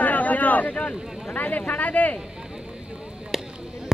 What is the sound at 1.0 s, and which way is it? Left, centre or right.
Speech, centre.